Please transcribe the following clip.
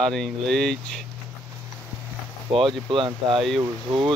Em leite. Pode plantar aí os.